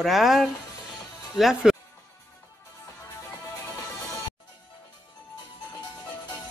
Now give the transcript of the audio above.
La flor.